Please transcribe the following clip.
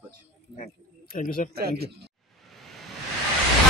Thank you sir, thank you.